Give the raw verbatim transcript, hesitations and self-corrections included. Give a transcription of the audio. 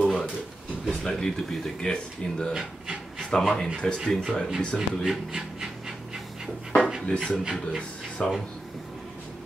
Uh, it's likely to be the gas in the stomach intestine. So I listen to it, listen to the sound.